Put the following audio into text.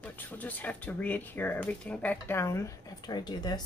Which we'll just have to re-adhere everything back down after I do this.